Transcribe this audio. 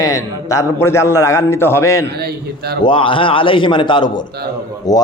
তার উপরে যে আল্লাহ রাগান্বিত হবেন। হ্যাঁ, আলাইহি মানে তার উপর।